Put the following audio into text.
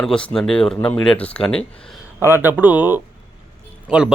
వస్తుందండి ఎవరైనా మీడియేటర్స్ కానీ. అలాంటప్పుడు వాళ్ళు.